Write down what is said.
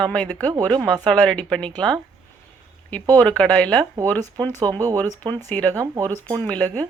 நம்ம இதுக்கு ஒரு மசாலா ரெடி பண்ணிக்கலாம். இப்போ ஒரு கடாயில் 1 ஸ்பூன் சோம்பு, 1 ஸ்பூன் சீரகம், 1 ஸ்பூன் மிளகு,